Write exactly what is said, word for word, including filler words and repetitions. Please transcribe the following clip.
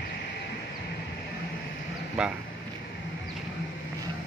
បាទ។